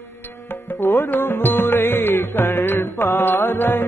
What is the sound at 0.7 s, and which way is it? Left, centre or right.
Music, left.